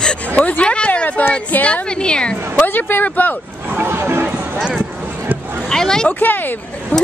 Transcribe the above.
What was your favorite boat, Kim? Stuff in here. What was your favorite boat? I like. Okay.